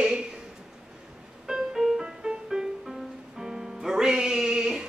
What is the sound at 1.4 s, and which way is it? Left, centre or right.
Music, centre.